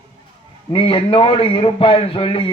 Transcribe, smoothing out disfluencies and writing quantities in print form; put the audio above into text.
நீ என்னோடு இருப்பாய்ன்னு சொல்லி.